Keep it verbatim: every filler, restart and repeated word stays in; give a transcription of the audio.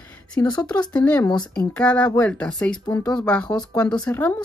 Si nosotros tenemos en cada vuelta seis puntos bajos, cuando cerramos